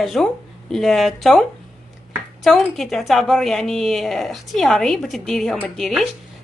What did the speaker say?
الثوم، الثوم كيتعتبر يعني اختياري، بغيتي ديريه أو ما ديريش.